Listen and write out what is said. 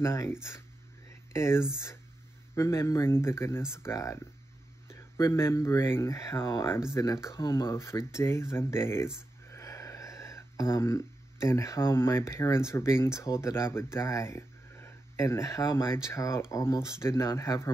Night is remembering the goodness of God, remembering how I was in a coma for days and days, and how my parents were being told that I would die, and how my child almost did not have her.